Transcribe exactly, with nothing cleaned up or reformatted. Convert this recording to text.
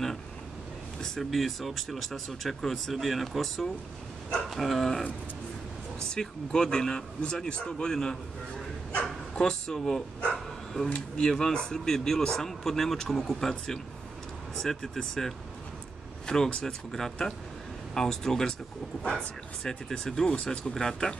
Srbiji saopštila šta se očekuje od Srbije na Kosovu. A, svih godina, u zadnjih sto godina, Kosovo je van Srbije bilo samo pod nemačkom okupacijom. Setite se Prvog svetskog rata, Austro-Ugarska okupacija. Setite se Drugog svetskog rata,